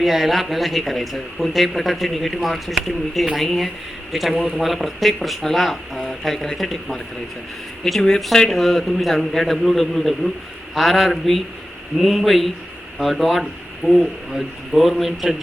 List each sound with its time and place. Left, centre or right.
0.0 s a man's voice: centre